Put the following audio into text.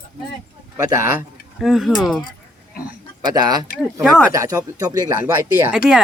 ป้าจ๋า อือหือ ป้าจ๋าทำไมป้าจ๋าชอบเรียกหลานว่าไอ้เตี้ย ไอ้เตี้ย